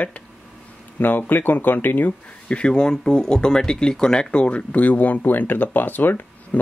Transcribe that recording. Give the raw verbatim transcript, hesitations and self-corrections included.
Now click on continue. If you want to automatically connect or do you want to enter the password.